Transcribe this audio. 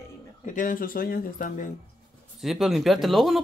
Que tienen sus uñas y están bien. Sí, pero limpiarte el ojo no.